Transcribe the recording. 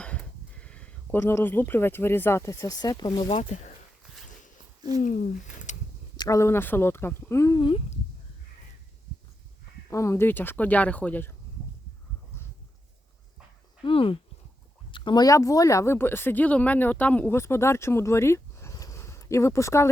Кожну розлуплювати, вирізати це все, промивати. Але вона солодка. Дивіться, шкодяри ходять. Моя б воля, ви б сиділи в мене отам у господарчому дворі і випускали.